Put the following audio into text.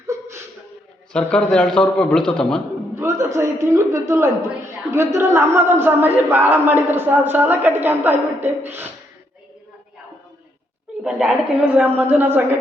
ಸರ್ಕಾರದ 2000 ರೂಪಾಯಿ ಬೀಳ್ತತಮ್ಮ? ಬೀಳ್ತದೆ ಸರ್, ಈ ತಿಂಗಳು ಬಿದ್ದಿಲ್ಲ ಅಂತೆ. ಬಿದ್ದರೂ ನಮ್ಮದೊಂದು ಸಮಸ್ಯೆ ಭಾಳ ಮಾಡಿದ್ರು ಸಾಲ ಕಟ್ಕೊಂತ ಆಗ್ಬಿಟ್ಟೆ. ಈಗ ಒಂದು 2 ತಿಂಗಳು ಮಂಜುನಾಥ ಸಂಘ.